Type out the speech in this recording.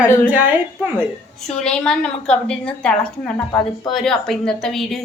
ചായ ഇപ്പം വരും. സുലൈമാൻ നമുക്ക് അവിടെ ഇരുന്ന് തിളയ്ക്കുന്നുണ്ട്. അപ്പോൾ അതിപ്പോൾ വരും. അപ്പോൾ ഇന്നത്തെ വീഡിയോ.